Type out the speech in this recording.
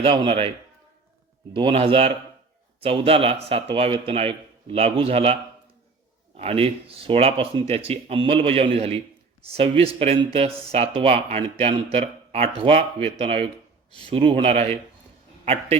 होणार आहे. 2014ला सातवा वेतन आयोग लागू झाला आणि 16पासून त्याची अंमलबजावणी झाली. 26पर्यंत सातवा आणि त्यानंतर आठवा वेतन आयोग सुरू होणार आहे. 48.